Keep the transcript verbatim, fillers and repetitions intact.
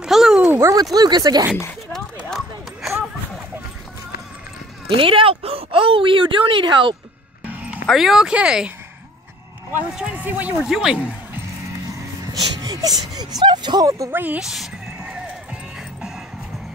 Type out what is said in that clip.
Hello, we're with Lucas again. Help me, help me, help me. You need help? Oh, you do need help. Are you okay? Oh, I was trying to see what you were doing. He's, he's not hold the leash.